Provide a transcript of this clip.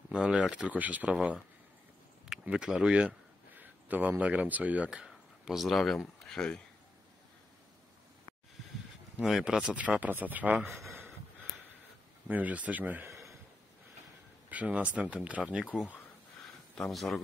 No ale jak tylko się sprawa wyklaruje, to wam nagram co i jak. Pozdrawiam, hej. No i praca trwa, praca trwa. My już jesteśmy przy następnym trawniku. Tam za